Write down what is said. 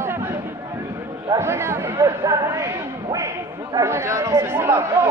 La justice de Saint-Louis, oui, la justice des francs-maçons.